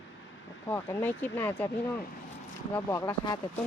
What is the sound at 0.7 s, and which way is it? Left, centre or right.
Speech, centre.